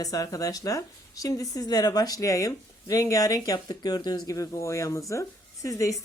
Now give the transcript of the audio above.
Arkadaşlar. Şimdi sizlere başlayayım. Rengarenk yaptık gördüğünüz gibi bu oyamızı. Siz de